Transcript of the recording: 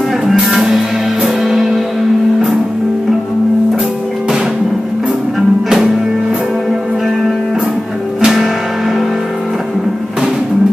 (no speech)